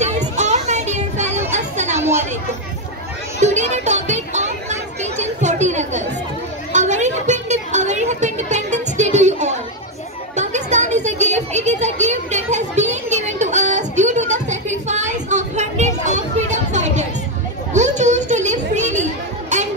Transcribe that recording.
All my dear fellow, Assalamu alaikum. Today the topic of my speech is 14 August. A very happy Independence Day to you all. Pakistan is a gift. It is a gift that has been given to us due to the sacrifice of hundreds of freedom fighters who choose to live freely and